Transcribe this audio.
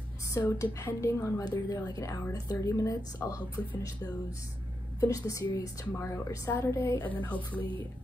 So depending on whether they're like an hour to 30 minutes, I'll hopefully finish the series tomorrow or Saturday, and then hopefully